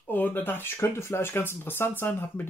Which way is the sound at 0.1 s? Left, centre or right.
Left.